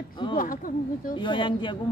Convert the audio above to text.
이거 아까 그거 영양제고.